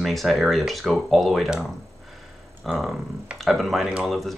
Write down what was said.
Mesa area. Just go all the way down. I've been mining all of this.